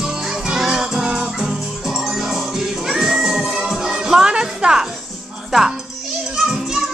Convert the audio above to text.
Lana, stop. Stop.